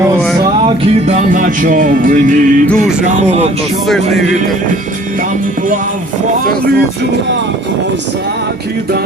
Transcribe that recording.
Козаки да на човні. Дуже холодно, сильний вітер. Там плавали два козаки да.